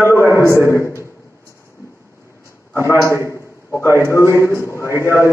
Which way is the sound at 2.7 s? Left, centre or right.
Left.